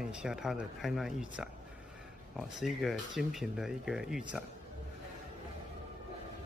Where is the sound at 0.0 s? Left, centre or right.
Centre.